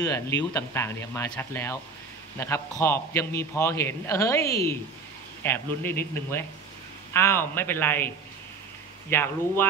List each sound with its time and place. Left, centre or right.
0.0 s a man's voice: centre
9.1 s a man's voice: centre